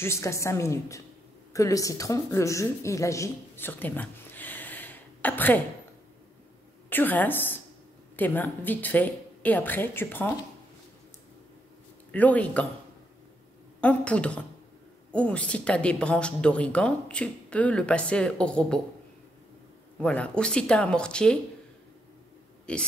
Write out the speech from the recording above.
Jusqu'à 5 minutes. Que le citron, le jus, il agit sur tes mains. Après, tu rinces tes mains vite fait et après, tu prends l'origan en poudre. Ou si tu as des branches d'origan, tu peux le passer au robot. Voilà. Ou si tu as un mortier,